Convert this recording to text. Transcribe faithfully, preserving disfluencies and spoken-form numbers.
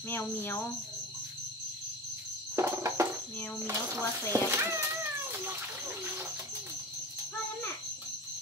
แมวเหมียว แมวเหมียวตัวแสบ พอแล้วแม่